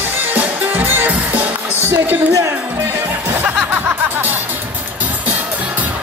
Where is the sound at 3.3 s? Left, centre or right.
Right.